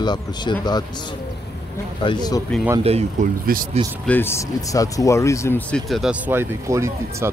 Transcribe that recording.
Appreciate that. I was hoping one day you could visit this place. It's a tourism city, that's why they call it, it's a